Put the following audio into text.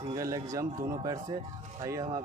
Single leg jump दोनों पैर से। आइए हम।